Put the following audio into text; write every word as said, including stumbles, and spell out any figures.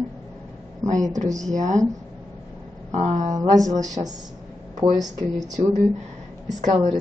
Мои друзья. А, лазила сейчас в поиске в YouTube, искала.